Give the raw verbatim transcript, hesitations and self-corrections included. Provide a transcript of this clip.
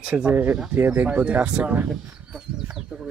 হচ্ছে যে দিয়ে দেখবো যে আসছে কিনা।